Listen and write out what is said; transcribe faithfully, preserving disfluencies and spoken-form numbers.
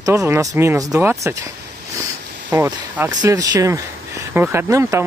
Тоже у нас минус двадцать. Вот. А к следующим выходным там